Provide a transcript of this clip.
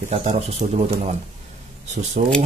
Kita taruh susu dulu teman-teman. Susu.